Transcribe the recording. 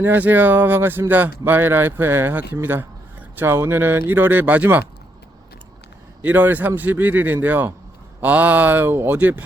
안녕하세요. 반갑습니다. 마이라이프의 하키입니다. 자, 오늘은 1월의 마지막 1월 31일인데요. 어제